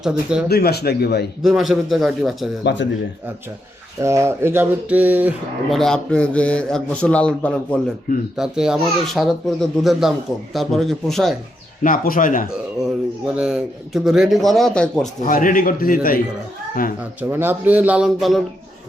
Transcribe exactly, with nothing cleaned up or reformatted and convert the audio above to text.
বাচ্চা দিতে? দুই মাস লাগবে ভাই। দুই মাসের ভিতরে গাড়িটি বাচ্চা দিয়ে বাচ্চা দিবে। আচ্ছা, আহ, এই গাভীটি মানে আপনি যে এক বছর লালন পালন করলেন, তাতে আমাদের সারাতপুরে তো দুধের দাম কম, তারপরে কি পোষায়? না, পোষায় না। ও, মানে কিন্তু রেডি করা তাই করতে। হ্যাঁ, রেডি করতেছি তাই। হ্যাঁ। আচ্ছা, মানে আপনি লালন পালন।